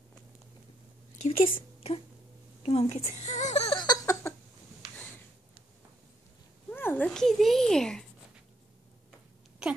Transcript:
Give me a kiss. Come on. Come on, kiss. Well, looky there. Come.